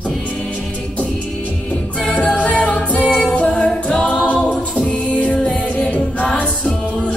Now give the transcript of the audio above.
Dig a little deeper, don't feel it in my soul.